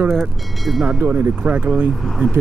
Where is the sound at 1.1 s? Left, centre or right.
Right.